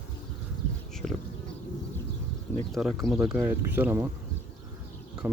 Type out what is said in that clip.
Şöyle nektar akımı da gayet güzel ama.